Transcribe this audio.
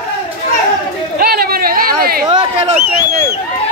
Dale, Manuel, dale. ¡Tóquelo, Chele!